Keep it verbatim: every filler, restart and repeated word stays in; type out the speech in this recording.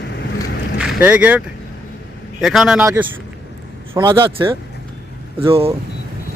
এই গেট এখানে নাকি শোনা যাচ্ছে যে।